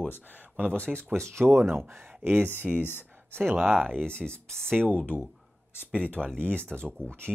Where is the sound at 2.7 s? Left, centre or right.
Left.